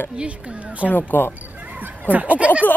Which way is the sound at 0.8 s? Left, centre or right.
Left.